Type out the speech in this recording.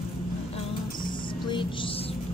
What else? Bleach.